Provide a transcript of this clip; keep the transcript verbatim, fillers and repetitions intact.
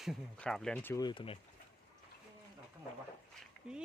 ขาบแลนชิวอยู่ตัวนี้ ออกทางไหนวะ